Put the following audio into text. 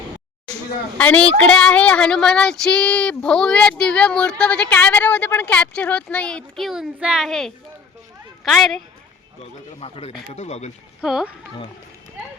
आणि इकडे आहे हनुमानाची भव्य दिव्य मूर्त, म्हणजे कॅमेऱ्यामध्ये पण कॅप्चर होत नाही इतकी उंच आहे. काय रे? गॉगल माकड नाही तो गॉगल. हो. हा.